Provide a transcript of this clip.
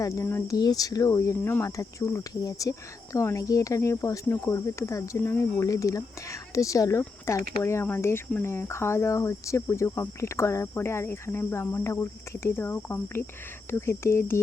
তার জন্য দিয়েছিল, ওই জন্য মাথার চুল উঠে গেছে। তো অনেকেই এটা নিয়ে প্রশ্ন করবে, তো তার জন্য আমি বলে দিলাম। তো চলো, তারপরে আমাদের মানে খাওয়া দাওয়া হচ্ছে পুজো কমপ্লিট করার পরে। আর এখানে ব্রাহ্মণ ঠাকুরকে খেতে দেওয়াও কমপ্লিট। তো খেতে দিয়ে।